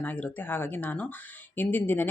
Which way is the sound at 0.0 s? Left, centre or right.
Left.